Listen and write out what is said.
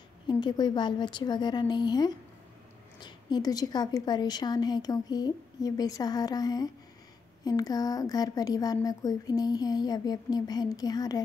इनके कोई बाल बच्चे वगैरह नहीं हैं। नीतू जी काफ़ी परेशान हैं क्योंकि ये बेसहारा हैं, इनका घर परिवार में कोई भी नहीं है। ये अभी अपनी बहन के यहाँ रह।